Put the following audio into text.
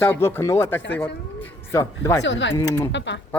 Та блокнотик цей от. Все, давай. Все, давай. Па-па.